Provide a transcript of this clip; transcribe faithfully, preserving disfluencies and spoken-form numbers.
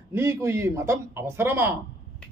నీకు ఈ మతం అవసరమా?